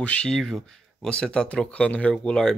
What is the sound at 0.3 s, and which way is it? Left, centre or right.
Speech, centre.